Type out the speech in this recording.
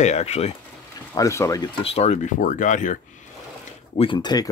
Actually, I just thought I'd get this started before it got here. We can take